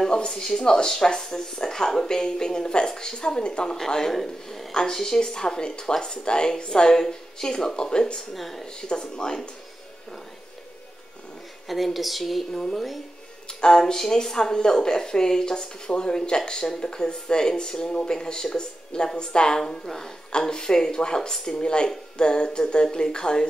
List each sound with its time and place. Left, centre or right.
0.0 s speech: centre
3.7 s speech: centre
8.4 s a woman's voice: centre
8.8 s speech: left
11.6 s a woman's voice: centre
13.6 s speech: centre
19.7 s speech: centre